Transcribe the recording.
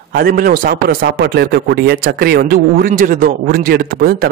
அதே மாதிரி நம்ம சாப்பிட்ற சாப்பாட்டில் இருக்கக்கூடிய சர்க்கரையை வந்து உறிஞ்சிருதோம், உறிஞ்சி எடுத்து போது.